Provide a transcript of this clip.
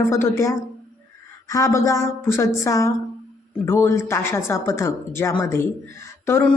मार्फत होत्या. हा बघा पुसदचा ढोल ताशाचा पथक, ज्यामध्ये तरुण.